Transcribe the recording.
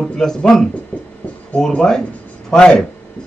Plus 1, 4 by 5।